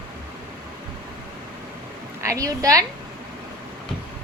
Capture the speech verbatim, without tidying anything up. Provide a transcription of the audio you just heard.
Are you done?